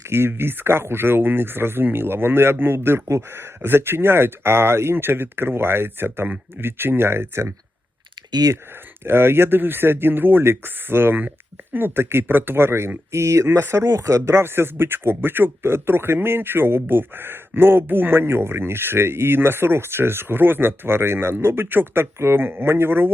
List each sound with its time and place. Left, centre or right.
0.0 s speech: right
9.0 s speech: right
13.1 s speech: right
13.8 s speech: right
22.2 s speech: right